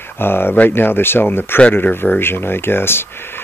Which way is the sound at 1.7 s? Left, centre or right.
Left.